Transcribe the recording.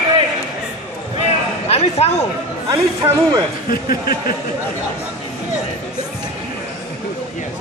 امیر تموم، امیر تمومه.